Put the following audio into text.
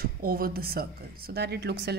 over the circle so that it looks a